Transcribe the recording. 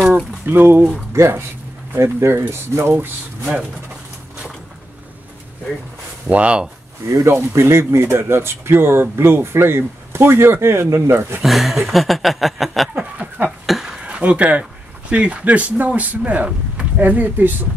Blue gas, and there is no smell. Okay? Wow. You don't believe me that that's pure blue flame. Put your hand in there. Okay. See, there's no smell, and it is